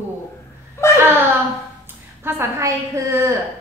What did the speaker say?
ภาษาไทยคือ